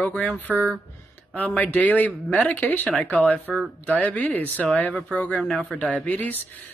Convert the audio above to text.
Program for my daily medication, I call it, for diabetes. So I have a program now for diabetes.